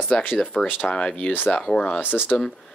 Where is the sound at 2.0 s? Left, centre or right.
Left.